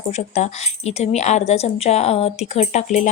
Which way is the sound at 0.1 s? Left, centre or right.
Left.